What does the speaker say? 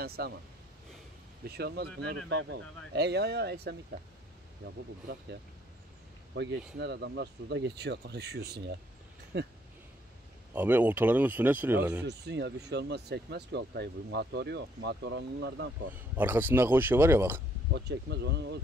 Sama. Bir şey olmaz, bunlar ufak baba. Ey ya ya ey Semika. Ya baba bırak ya. O geçsinler, adamlar suda geçiyor, karışıyorsun ya. Abi oltaların üstüne sürüyorlar ya. Ya sürsün ya, bir şey olmaz, çekmez ki oltayı bu. Motor yok. Motor olanlardan kork. Arkasında o şey var ya bak. O çekmez onu, o.